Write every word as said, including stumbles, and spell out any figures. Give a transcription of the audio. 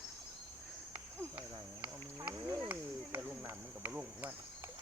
ไปไรเอามือจะลงน้ำมันกับบ่ลงว่า